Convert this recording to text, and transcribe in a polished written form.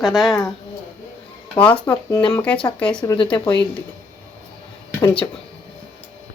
కదా, వాసన వస్తుంది. నిమ్మకాయ చక్క వేసి రుద్దితే పోయిద్ది కొంచెం.